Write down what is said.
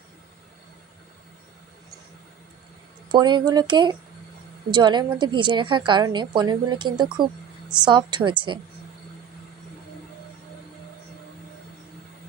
পনিরগুলোকে জলের মধ্যে ভিজে রাখার কারণে পনিরগুলো কিন্তু খুব সফট হয়েছে।